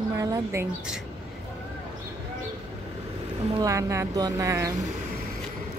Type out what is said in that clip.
O mar lá dentro. Vamos lá na dona.